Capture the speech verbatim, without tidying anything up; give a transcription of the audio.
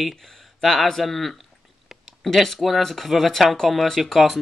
That has um, disc one has a cover of A Town Called Mercy, of course, and